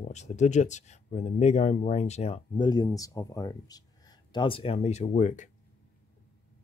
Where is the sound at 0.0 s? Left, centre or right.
Left.